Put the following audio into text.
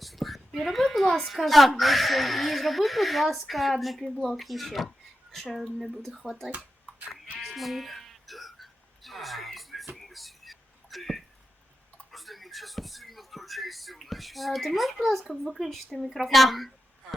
І роби, будь ласка, Так. І зроби, будь ласка, на півблок іще, якщо не буде хватати моїх. Ти можеш, будь ласка, виключити мікрофон?